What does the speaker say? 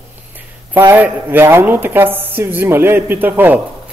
Това е реално, така са си взимали IP-та хората.